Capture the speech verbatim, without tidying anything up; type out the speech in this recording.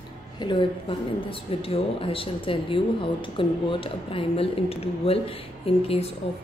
Hello everyone, in this video I shall tell you how to convert a primal into dual in case of